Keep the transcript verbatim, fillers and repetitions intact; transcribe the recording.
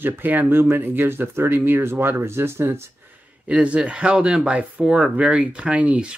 Japan movement and gives the thirty meters water resistance. It is held in by four very tiny